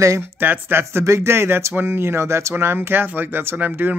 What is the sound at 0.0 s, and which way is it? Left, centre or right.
Speech, right.